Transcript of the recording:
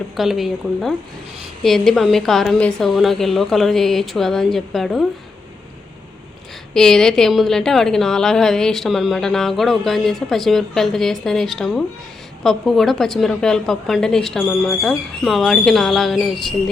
మిరపకాయలు వేయకుండా. ఏంది మమ్మీ కారం వేసావు, నాకు ఎల్లో కలర్ చేయొచ్చు కదా అని చెప్పాడు. ఏదైతే ఏముందంటే వాడికి నాలాగా అదే ఇష్టం అనమాట. నాకు కూడా ఉగ్గాని చేస్తే పచ్చిమిరపకాయలతో చేస్తేనే ఇష్టము. పప్పు కూడా పచ్చిమిరపకాయల పప్పు అంటేనే ఇష్టం అనమాట. మా వాడికి నాలాగానే వచ్చింది.